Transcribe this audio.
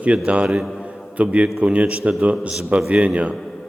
Dary Tobie konieczne do zbawienia.